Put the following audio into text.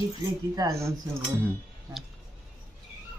इथले तिथं अजून सगळं.